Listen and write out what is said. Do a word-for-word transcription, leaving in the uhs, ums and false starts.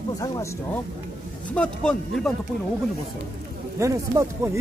사용하시죠. 스마트폰 일반 돋보기는 오 분도 못 써요. 얘는 스마트폰.